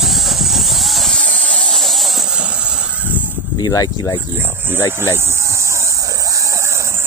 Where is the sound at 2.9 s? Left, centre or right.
Right.